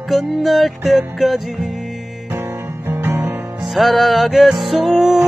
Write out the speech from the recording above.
끝날 때까지 사랑하겠소.